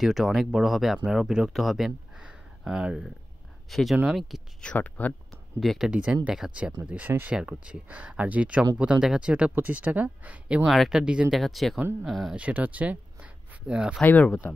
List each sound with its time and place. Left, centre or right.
0.0 s speech: centre
4.7 s speech: left
5.6 s speech: centre
5.9 s speech: centre
6.9 s speech: right
10.6 s speech: centre
12.4 s speech: centre
14.0 s speech: centre